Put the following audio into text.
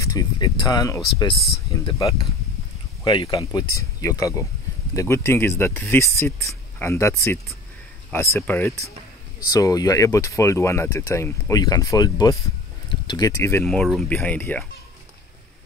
With a ton of space in the back where you can put your cargo. The good thing is that this seat and that seat are separate, so you are able to fold one at a time, or you can fold both to get even more room behind here.